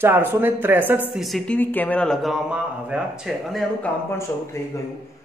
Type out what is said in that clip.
463 CCTV camera લગાવવામાં આવ્યા છે અને એનું કામ પણ શરૂ થઈ ગયું.